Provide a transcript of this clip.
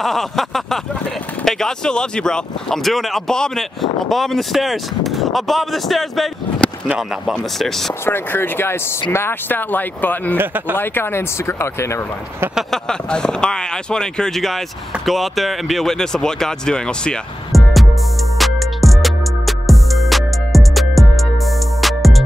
Hey, God still loves you, bro. I'm doing it. I'm bombing it. I'm bombing the stairs. I'm bombing the stairs, baby. No, I'm not bombing the stairs. Just want to encourage you guys, smash that like button, like on Instagram. Okay, never mind. All right, I just want to encourage you guys, go out there and be a witness of what God's doing. I'll see ya.